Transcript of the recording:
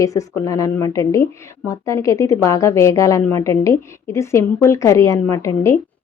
వేసేసుకున్నాను అనమాట అండి. మొత్తానికైతే ఇది బాగా వేగాలన్నమాట అండి. ఇది సింపుల్ కర్రీ అనమాట అండి.